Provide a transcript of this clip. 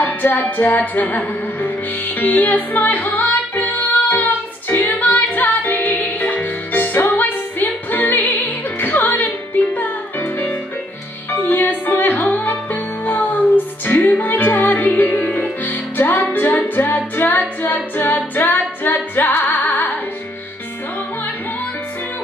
Da da da. Yes, my heart belongs to my daddy, so I simply couldn't be bad. Yes, my heart belongs to my daddy. Da da da da da da da da da. So I want to.